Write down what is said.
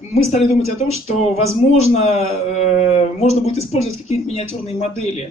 Мы стали думать о том, что, возможно, можно будет использовать какие-нибудь миниатюрные модели.